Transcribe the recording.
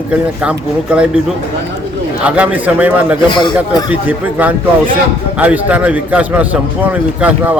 કરીને કામ પૂરું કરાવી દીધું. આગામી સમયમાં નગરપાલિકા તરફથી જે પણ ગ્રાન્ટો આવશે, આ વિસ્તારના વિકાસમાં, સંપૂર્ણ વિકાસમાં.